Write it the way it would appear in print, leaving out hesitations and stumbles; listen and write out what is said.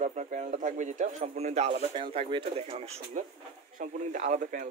আপনার প্যানেলটা থাকবে যেটা সম্পূর্ণ কিন্তু আলাদা প্যানেল থাকবে। এটা দেখেন অনেক সুন্দর, সম্পূর্ণ কিন্তু আলাদা প্যানেল।